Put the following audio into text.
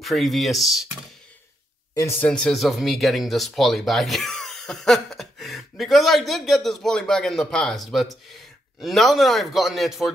Previous instances of me getting this polybag. Because I did get this polybag in the past, but now that I've gotten it for